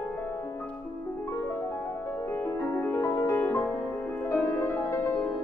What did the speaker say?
(no speech)